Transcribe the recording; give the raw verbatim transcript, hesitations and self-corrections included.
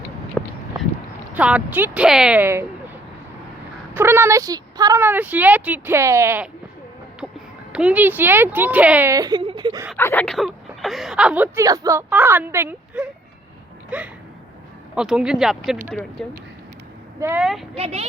자, 뒤태. 푸른 하늘 씨, 파란 하늘 씨의 뒤태. 도, 동진 씨의 뒤태. 아, 잠깐만. 아, 못 찍었어. 아, 안 돼. 어, 동진 씨 앞뒤로 들었죠. 네. 야, 내.